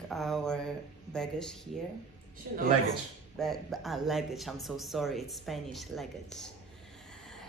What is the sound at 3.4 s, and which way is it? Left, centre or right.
Speech, centre.